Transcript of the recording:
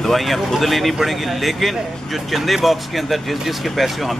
दवाइयाँ खुद लेनी पड़ेंगी, लेकिन जो चंदे बॉक्स के अंदर जिस जिसके पैसे हम।